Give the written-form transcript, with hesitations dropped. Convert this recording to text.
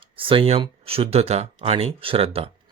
संयम, शुद्धता आणि श्रद्धा.